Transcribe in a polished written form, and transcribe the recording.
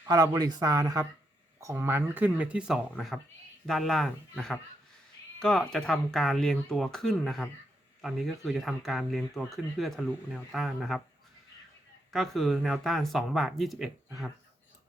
Parabolic SAR นะครับของมันขึ้นเม็ดที่2นะครับ ด้านล่างนะครับ ก็จะทำการเรียงตัวขึ้นนะครับ ตอนนี้ก็คือจะทำการเรียงตัวขึ้นเพื่อทะลุแนวต้านนะครับ ก็คือแนวต้าน2บาท21นะครับ